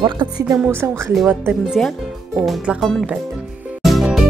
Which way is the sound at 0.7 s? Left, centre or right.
Right.